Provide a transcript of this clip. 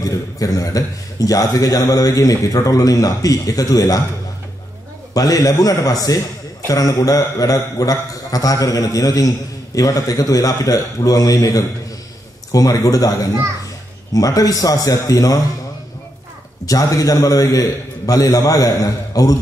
විදිහට කරන වැඩ. ඉතින් ජාතික ජනබලවේගයේ මේ පිටරටවල වල ඉන්න අපි එකතු වෙලා බලය ලැබුණාට පස්සේ කරන්න ගොඩ වැඩ ගොඩක් කතා කරගෙන තියෙනවා. ඉතින් ඒවටත් එකතු වෙලා අපිට පුළුවන් වෙයි මේක කොහොම හරි ගොඩ දාගන්න. මට විශ්වාසයක් තියෙනවා ජාතික ජනබලවේගයේ බලය ලබා ගන්න අවුරුදු.